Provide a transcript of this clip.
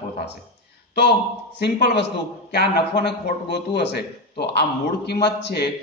થશે. તો સિમ્પલ વસ્તુ કે આ નફો ને ખોટ ગોતવું હશે તો આ મૂળ કિંમત છે.